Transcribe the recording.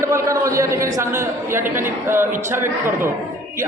पालकांना माझी या ठिकाणी सांगणं, या ठिकाणी इच्छा व्यक्त करतो की.